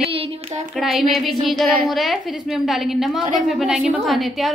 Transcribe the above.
यही नहीं बताया। कढ़ाई में अभी घी गर्म हो रहा है, फिर इसमें हम डालेंगे नमक और फिर बनाएंगे मखाने। तैयार।